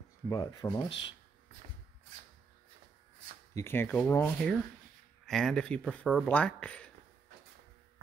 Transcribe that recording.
But from us, you can't go wrong here. And if you prefer black,